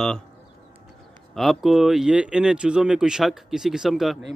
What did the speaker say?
आपको ये इन चूज़ों में कोई शक किसी किस्म का? नहीं।